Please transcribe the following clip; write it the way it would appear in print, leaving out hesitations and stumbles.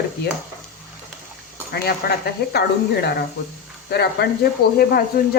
करतीये आणि आपण आता हे काढून घेणार आहोत. तर आपण जे पोहे भाजून ज्या